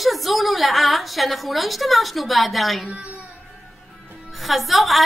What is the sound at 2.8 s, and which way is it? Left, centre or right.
Speech, right.